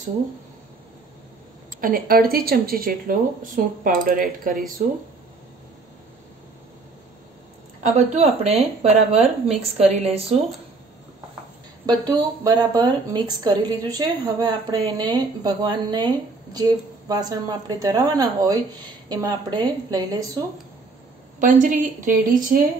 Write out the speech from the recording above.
અને અડધી ચમચી જેટલો સૂંઠ પાવડર એડ કરીશું. આ બધું આપણે બરાબર મિક્સ કરી લઈશું. બધું બરાબર મિક્સ કરી લીધું છે. હવે આપણે એને ભગવાનને જે વાસણમાં આપણે ધરાવવાના હોય એમાં આપણે લઈ લઈશું. પંજરી રેડી છે.